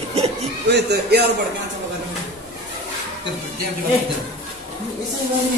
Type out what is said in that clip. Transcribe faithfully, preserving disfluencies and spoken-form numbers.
उयो त एयरबड कहाँ छ? त्यो।